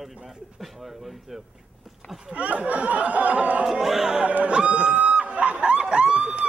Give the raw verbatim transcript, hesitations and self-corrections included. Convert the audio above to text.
Love you, Matt. All right, love you too.